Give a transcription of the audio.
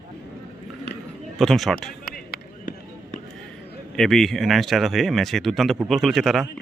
প্রথম shot AB 9 star হয়ে ম্যাচে দুর্দান্ত ফুটবল খেলেছে তারা।